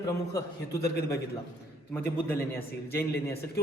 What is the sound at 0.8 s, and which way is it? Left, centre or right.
Speech, left.